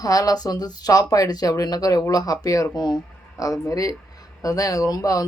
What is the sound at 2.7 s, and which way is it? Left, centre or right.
Speech, left.